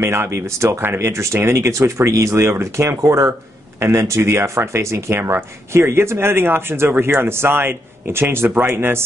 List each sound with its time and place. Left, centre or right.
0.0 s a man's voice: right